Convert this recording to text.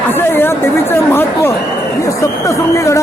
असे या देवीचे महत्त्व हे सप्तशृंगी.